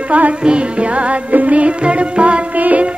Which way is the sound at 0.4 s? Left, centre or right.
Right.